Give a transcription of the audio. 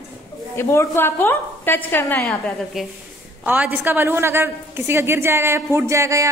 ये बोर्ड को आपको टच करना है यहाँ पे आकर के, और जिसका बलून अगर किसी का गिर जाएगा या फूट जाएगा या।